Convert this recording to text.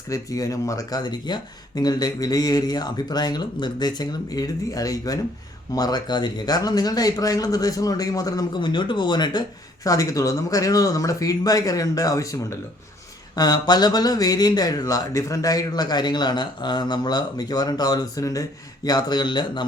Subscribe ചെയ്യാനും മറക്കാതിരിക്കുക. നിങ്ങളുടെ വിലയേറിയ അഭിപ്രായങ്ങളും നിർദ്ദേശങ്ങളും എഴുതി അറിയിക്കുവാനും മറക്കാതിരിക്കുക. കാരണം നിങ്ങളുടെ അഭിപ്രായങ്ങളും നിർദ്ദേശങ്ങളും ഉണ്ടെങ്കിൽ മാത്രമേ നമുക്ക് മുന്നോട്ട് പോകാനായിട്ട് സാധിക്കത്തുള്ളൂ. നമുക്കറിയണമല്ലോ, നമ്മുടെ ഫീഡ്ബാക്ക് അറിയേണ്ട ആവശ്യമുണ്ടല്ലോ. പല പല വേരിയന്റ് ആയിട്ടുള്ള ഡിഫറെന്റ് ആയിട്ടുള്ള കാര്യങ്ങളാണ് നമ്മൾ മിക്കവാറും ട്രാവലേഴ്സിന്റെ യാത്രകളിൽ.